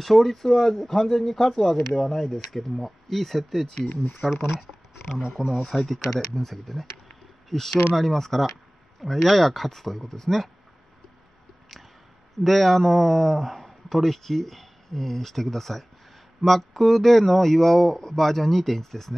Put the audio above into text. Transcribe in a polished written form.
勝率は完全に勝つわけではないですけども、いい設定値見つかるとね、この最適化で分析でね、必勝になりますから、やや勝つということですね。で、取引してください。Mac での岩尾バージョン2.1ですね。